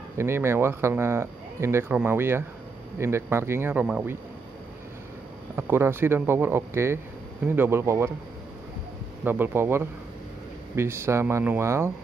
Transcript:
Ini mewah karena indeks Romawi ya. Indeks markingnya Romawi. Akurasi dan power oke. Ini double power. Double power bisa manual.